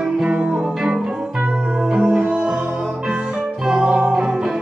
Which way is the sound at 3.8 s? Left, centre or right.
Centre.